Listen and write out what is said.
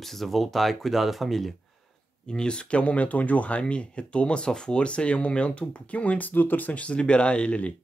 Precisa voltar e cuidar da família. E nisso que é o momento onde o Jaime retoma sua força e é um momento um pouquinho antes do Dr. Sanchez liberar ele ali.